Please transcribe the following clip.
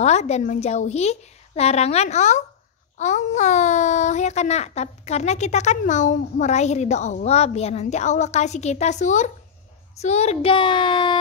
Dan menjauhi larangan Allah ya, karena kita kan mau meraih ridho Allah biar nanti Allah kasih kita surga.